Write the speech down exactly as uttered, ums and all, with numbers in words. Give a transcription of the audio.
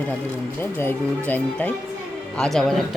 রাধে বন্ধুরা, জয় গুরু, জয় নিতাই। আজ আবার একটা।